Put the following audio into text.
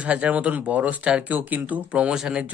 হাজরার মতন বড় স্টারকেও কিন্তু প্রমোশনের।